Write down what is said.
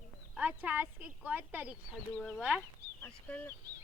আচ্ছা, আজকে কয় তারিখ সাধু বাবা? আজকাল।